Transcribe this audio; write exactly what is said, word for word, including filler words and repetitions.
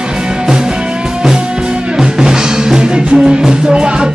They change so I.